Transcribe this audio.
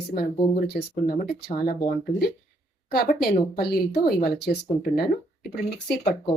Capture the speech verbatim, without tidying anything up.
మనం గోంగూర చేసుకున్నామంటే చాలా బాగుంటుంది. కాబట్టి నేను పల్లీలతో ఇవాళ చేసుకుంటున్నాను. ఇప్పుడు మిక్సీ పట్టుకో.